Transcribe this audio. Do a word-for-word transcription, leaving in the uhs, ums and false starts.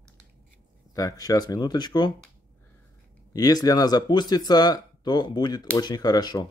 Так, сейчас, минуточку. Если она запустится, то будет очень хорошо.